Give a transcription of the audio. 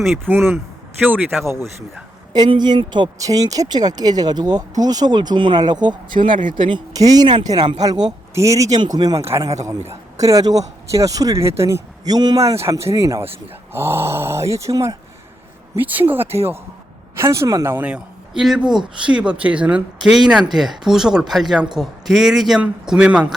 이 부는 겨울이 다가오고 있습니다. 엔진톱 체인 캡처가 깨져가지고 부속을 주문하려고 전화를 했더니 개인한테는 안 팔고 대리점 구매만 가능하다고 합니다. 그래가지고 제가 수리를 했더니 63,000원이 나왔습니다. 아, 이게 정말 미친 것 같아요. 한숨만 나오네요. 일부 수입업체에서는 개인한테 부속을 팔지 않고 대리점 구매만.